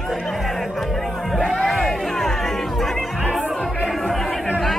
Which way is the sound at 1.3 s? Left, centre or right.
Centre.